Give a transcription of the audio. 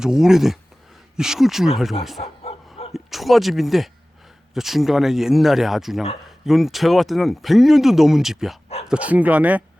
아주 오래된 이 시골집을 발견했어요. 초가집인데 중간에 옛날에 아주 그냥 이건 제가 봤을 때는 100년도 넘은 집이야. 그래서 중간에.